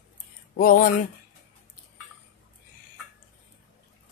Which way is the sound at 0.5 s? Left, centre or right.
Left.